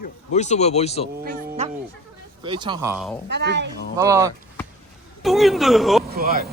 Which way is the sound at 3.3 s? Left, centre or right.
Right.